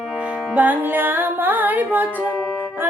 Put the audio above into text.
বাংলা আমার বচন।